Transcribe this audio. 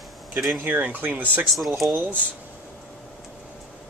Get in here and clean the 6 little holes.